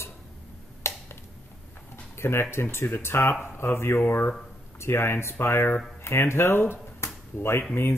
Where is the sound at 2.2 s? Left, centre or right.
Left.